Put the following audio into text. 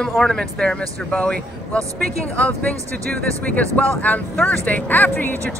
Ornaments there, Mr. Bowie. Well, speaking of things to do this week as well, on Thursday, after you eat your